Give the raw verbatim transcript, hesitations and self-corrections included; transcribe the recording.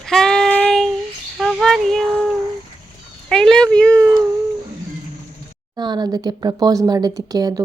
Hi, how are you? I love you. ನಾನು ಅದಕ್ಕೆ propose ಮಾಡಿದ್ದಕ್ಕೆ ಅದು.